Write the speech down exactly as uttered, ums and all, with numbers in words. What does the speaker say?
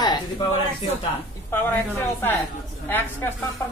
To the power x से होता है। पावर x से होता है। X के स्थान पर।